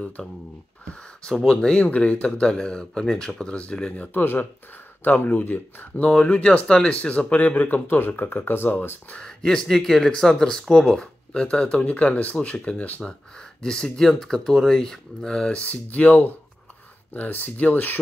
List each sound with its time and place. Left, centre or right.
0.2 s speech: centre
0.8 s a sound: left
1.3 s speech: centre
1.8 s speech: left
4.0 s speech: left
5.9 s speech: left
9.1 s speech: centre; by 13.0 s left
13.0 s speech: centre
15.7 s speech: left